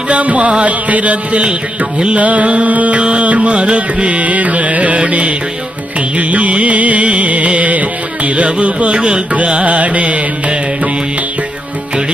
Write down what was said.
மாத்திரத்தில் எல்லாம் மறப்பேனடி கிளியே, இரவு பகல் காணேனடி.